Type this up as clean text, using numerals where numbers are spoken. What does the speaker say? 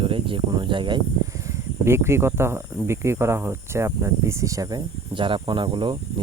যে কোনো জায়গায় বিক্রি করা হচ্ছে আপনার পিস হিসাবে। যারা পোনাগুলো।